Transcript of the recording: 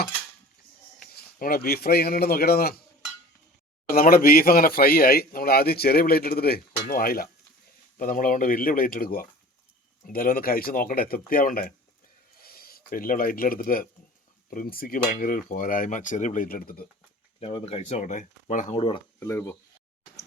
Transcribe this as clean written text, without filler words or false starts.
നമ്മുടെ beef fry എങ്ങനെയുണ്ട് നോക്കിയിട്ടാ. നമ്മുടെ ബീഫ് അങ്ങനെ ഫ്രൈ ആയി. നമ്മൾ ആദ്യം ചെറിയ പ്ലേറ്റ് എടുത്തിട്ട് ഒന്നും ആയില്ല. അപ്പം നമ്മളതുകൊണ്ട് വലിയ പ്ലേറ്റ് എടുക്കുക. എന്തായാലും ഒന്ന് കഴിച്ച് നോക്കണ്ടേ, തൃപ്തിയാവണ്ടേ. വലിയ പ്ലേറ്റിലെടുത്തിട്ട് പ്രിൻസിക്ക് ഭയങ്കര ഒരു പോരായ്മ, ചെറിയ പ്ലേറ്റിലെടുത്തിട്ട്. ഞങ്ങളൊന്ന് കഴിച്ച് നോക്കട്ടെ. വേണം, അങ്ങോട്ട് വേണം, എല്ലാവരും പോ.